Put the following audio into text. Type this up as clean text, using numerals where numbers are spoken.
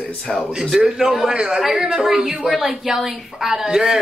As hell. There's no way. Like, I remember you were like yelling at us. Yeah.